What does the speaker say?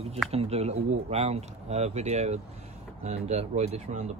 We're just going to do a little walk round video and ride this round the